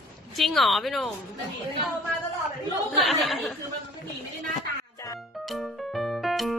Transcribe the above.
จริงเหรอพี่หนุ่ม มาตลอดเลย ลูกอะคือมันไม่ได้หน้าตา